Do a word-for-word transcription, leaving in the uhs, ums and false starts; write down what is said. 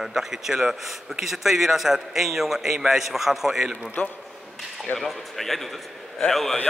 Dagje chillen. We kiezen twee winnaars uit. Één jongen, één meisje. We gaan het gewoon eerlijk doen, toch? Komt helemaal goed. Ja, jij doet het. Het is jouw, uh,